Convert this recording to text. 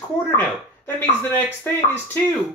Quarter note. That means the next thing is 2.